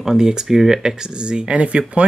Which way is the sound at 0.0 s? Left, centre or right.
Centre.